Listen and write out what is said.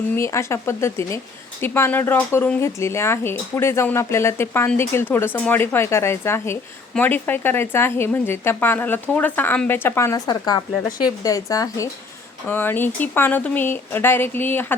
मी अशा पद्धतीने ती पानं ड्रॉ करून घेतलेले आहे. पुढे जाऊन आपल्याला ते पान देखील थोडंसं मॉडिफाय करायचं आहे. मॉडिफाय करायचं आहे म्हणजे त्या पानाला थोडासा आंब्याच्या पानासारखा आपल्याला शेप द्यायचा आहे. आणि ही पानं तुम्ही डायरेक्टली हात